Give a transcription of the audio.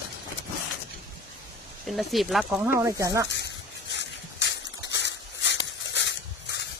เป็นอาชีพหลักของเฮาเลยจ้ะเนาะ